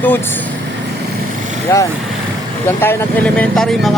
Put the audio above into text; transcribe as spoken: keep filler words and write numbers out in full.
Dudes. Yan. Diyan tayo nag-elementary, mga.